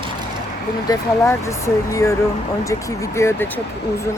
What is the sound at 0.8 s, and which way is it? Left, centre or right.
Speech, centre.